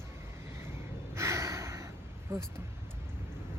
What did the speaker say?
Просто.